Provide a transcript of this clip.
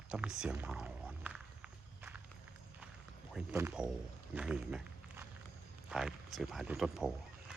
ต้องมีเสียงหมาหอน เห็นต้นโพนี่เห็นไหม พายสือพายดูต้นโพ